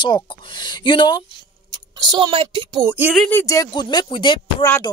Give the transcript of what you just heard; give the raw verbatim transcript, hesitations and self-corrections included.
Talk, you know. So my people, e really dey good make we dey proud of.